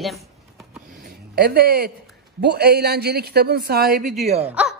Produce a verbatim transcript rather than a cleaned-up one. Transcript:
Evet, bu eğlenceli kitabın sahibi diyor. Ah.